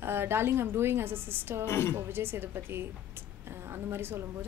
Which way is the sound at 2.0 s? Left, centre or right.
Right.